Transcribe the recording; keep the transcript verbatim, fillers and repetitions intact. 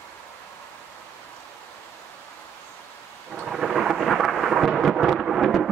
(no speech)